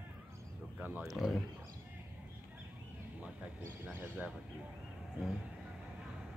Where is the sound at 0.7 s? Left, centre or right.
Right.